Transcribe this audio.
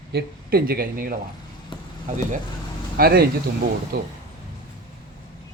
8 inch കൈനീളമാണ്. അതിൽ 1/2 inch തുമ്പ് കൊടുത്തു.